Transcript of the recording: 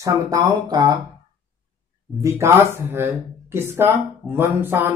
क्षमताओं का विकास है। किसका?